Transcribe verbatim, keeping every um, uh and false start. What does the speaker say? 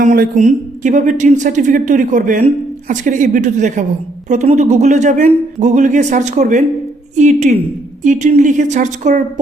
আলাইকুম। কিভাবে tin certificate তৈরি করবেন, আজকের এই ভিডিওতে দেখাবো। প্রথমত গুগলে যাবেন, গুগলে গিয়ে সার্চ করবেন ই টিন। ই টিন লিখে সার্চ করার।